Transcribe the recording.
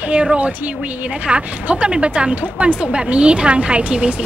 เทโรทีวีนะคะ พบกันเป็นประจำทุกวันศุกร์แบบนี้ทางไทยทีวีสี